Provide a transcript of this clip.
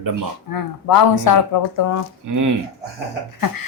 అమ్మా. బాగుంది సార్ ప్రభుత్వం.